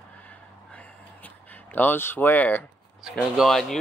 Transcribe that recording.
Don't swear. It's going to go on